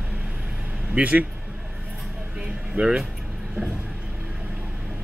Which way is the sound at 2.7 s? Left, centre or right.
Right.